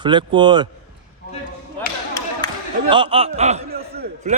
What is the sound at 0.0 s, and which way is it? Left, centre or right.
Speech, centre.